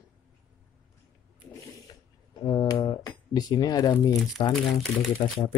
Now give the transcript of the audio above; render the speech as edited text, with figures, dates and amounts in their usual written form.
Di sini ada mie instan yang sudah kita siapin.